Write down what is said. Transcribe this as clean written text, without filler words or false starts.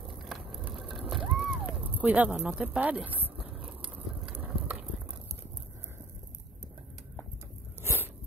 Cuidado, no te pares.